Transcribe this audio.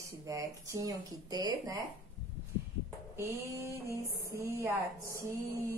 Tinham que ter, né? Iniciativa.